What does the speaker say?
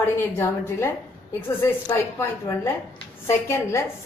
Coordinate ஜாமெட்ரியில் exercise 5.1ல செகண்ட்ல.